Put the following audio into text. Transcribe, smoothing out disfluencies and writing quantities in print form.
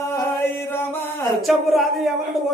ఉచ్చంపు రాదు ఏమన్నాడు?